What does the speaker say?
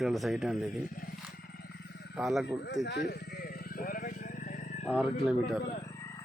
Site అండి ఇది. పాలకుర్తికి 6 కిలోమీటర్లు.